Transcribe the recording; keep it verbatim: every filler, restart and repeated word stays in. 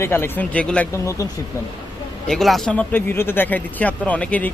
Collection যেগুলো একদম নতুন শিপমেন্ট, এগুলো আসা মাত্রই ভিডিওতে দেখাই দিচ্ছি। আপনারা অনেকেই।